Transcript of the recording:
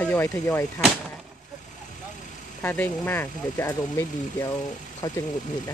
ยอยทยอยทำนะคะ ถ้าเร่งมากเดี๋ยวจะอารมณ์ไม่ดีเดี๋ยวเขาจะหงุดหงิดนะ